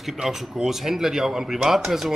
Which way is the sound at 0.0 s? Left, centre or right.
Centre.